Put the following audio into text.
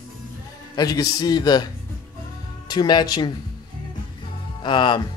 As you can see, the two matching